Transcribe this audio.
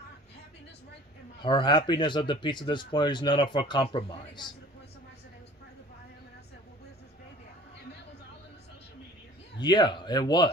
Her happiness at the peace at this point is not up for compromise. Yeah, it was.